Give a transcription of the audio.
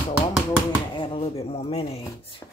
So I'm going to go in and add a little bit more mayonnaise.